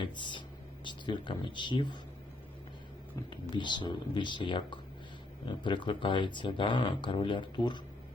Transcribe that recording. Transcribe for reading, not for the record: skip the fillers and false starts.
Четвірка мечів. Ну, тут більше як перекликається, да, король Артур.